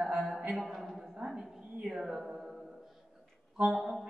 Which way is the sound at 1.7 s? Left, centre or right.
Centre.